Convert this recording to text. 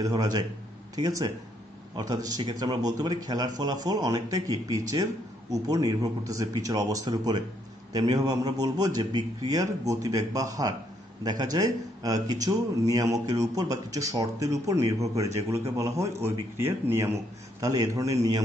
ধরা যায়, ঠিক আছে? অর্থাৎ সেক্ষেত্রে আমরা বলতে পারি খেলার ফলাফল অনেকটা কি পিচের উপর নির্ভর করতেছে, পিচের অবস্থার উপরে। তেমনিভাবে আমরা বলবো যে বিক্রিয়ার গতিবেগ বা হার দেখা যায় কিছু নিয়ামকের উপর বা কিছু শর্তের উপর নির্ভর করে, যেগুলোকে বলা হয় ওই বিক্রিয়ার নিয়ামক। তাহলে এ ধরনের নিয়ামক।